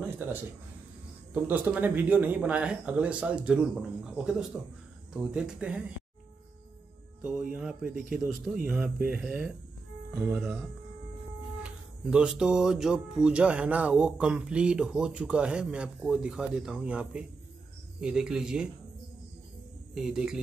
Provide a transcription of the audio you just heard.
इस तरह से। तो दोस्तों मैंने वीडियो नहीं बनाया है, अगले साल जरूर बनाऊंगा। ओके दोस्तों, तो देखते हैं। तो यहाँ पे देखिए दोस्तों, यहाँ पे है हमारा दोस्तों जो पूजा है ना वो कंप्लीट हो चुका है। मैं आपको दिखा देता हूँ यहाँ पे, ये देख लीजिए, ये देख लीजिए।